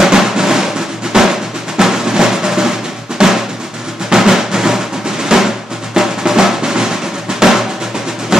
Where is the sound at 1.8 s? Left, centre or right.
Centre.